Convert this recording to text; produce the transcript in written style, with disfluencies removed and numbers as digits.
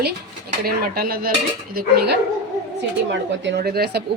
ಈ ಕಡೆ ಮಟನ್ ಅದಲ್ರಿ, ಇದಕ್ಕೂ ಈಗ ಸಿಟಿ ಮಾಡ್ಕೋತೀವಿ ನೋಡಿದ್ರೆ ಸ್ವಲ್ಪ.